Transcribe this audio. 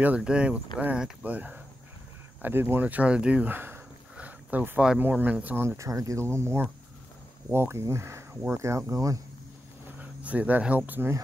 The other day with the back, but I did want to try to throw 5 more minutes on to try to get a little more walking workout going. See if that helps me.